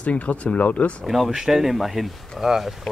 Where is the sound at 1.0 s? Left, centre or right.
Centre.